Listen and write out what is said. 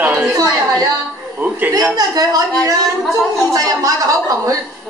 所以係啊，好勁啊！點解佢可以啦？中意第日買個口琴去。